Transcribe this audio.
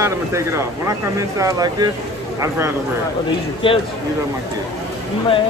I'm gonna take it off. When I come inside like this, I'd rather wear it. Are these your kids? These are my kids. Man.